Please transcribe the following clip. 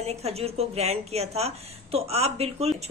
मैंने खजूर को ग्राइंड किया था, तो आप बिल्कुल।